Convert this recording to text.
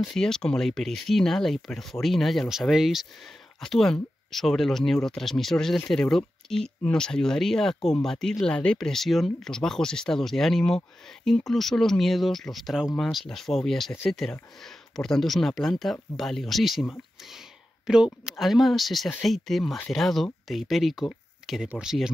Como la hipericina, la hiperforina, ya lo sabéis, actúan sobre los neurotransmisores del cerebro y nos ayudaría a combatir la depresión, los bajos estados de ánimo, incluso los miedos, los traumas, las fobias, etc. Por tanto, es una planta valiosísima. Pero además, ese aceite macerado de hipérico, que de por sí es